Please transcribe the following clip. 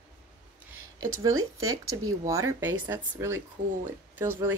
It's really thick to be water-based. That's really cool. It feels really